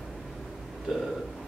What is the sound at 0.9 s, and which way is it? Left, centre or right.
Speech, centre.